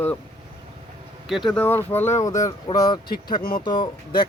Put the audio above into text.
কেটে দেওয়ার ফলে ওরা ঠিকঠাক মতো।